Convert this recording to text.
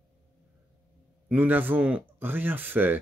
Nous n'avons rien fait.